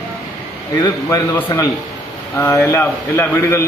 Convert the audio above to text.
ഇത് വരും ദിവസങ്ങളിൽ എല്ലാ വീടുകളിലും.